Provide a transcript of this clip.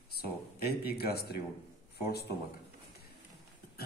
So epigastrium for stomach.